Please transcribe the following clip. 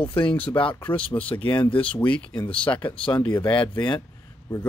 Things about Christmas again this week in the second Sunday of Advent. We're